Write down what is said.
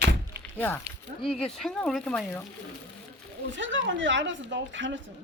야, 이게 생강을 왜 이렇게 많이 넣어? 생강 언니 알아서 넣어 다 넣었어.